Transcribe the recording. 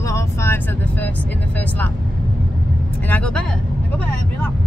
A lot of fives in the first lap, and I got better. I got better every lap.